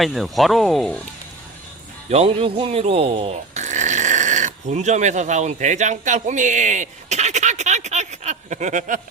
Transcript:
있는 화로. 영주 호미로 본점에서 사온 대장간 호미. 카카카카카.